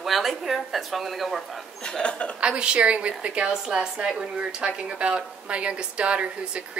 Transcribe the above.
When I leave here, that's what I'm going to go work on. So. I was sharing with the gals last night when we were talking about my youngest daughter, who's a